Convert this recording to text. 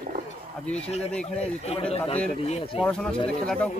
আদিবাসীরা যাতে এখানে যেতে পারে, তাদের পড়াশোনার সাথে খেলাটাও।